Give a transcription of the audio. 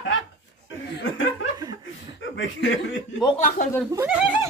Bokla kar kar.